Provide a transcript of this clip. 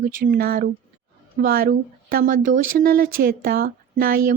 వారు తమ దూషణల చేత నా.